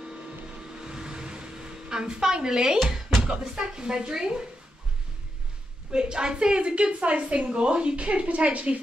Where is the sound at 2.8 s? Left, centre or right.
Centre.